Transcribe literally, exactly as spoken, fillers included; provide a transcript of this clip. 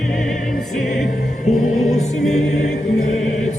Усміхнеться.